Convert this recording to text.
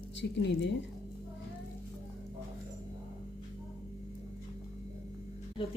Chicken ఇది.